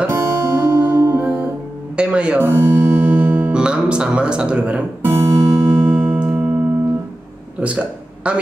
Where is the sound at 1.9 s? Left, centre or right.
Centre.